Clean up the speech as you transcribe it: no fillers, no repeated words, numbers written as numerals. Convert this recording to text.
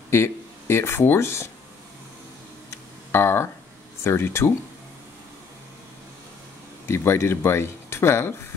8 fours are 32 divided by 12.